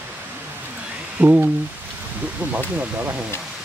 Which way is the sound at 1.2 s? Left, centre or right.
Centre.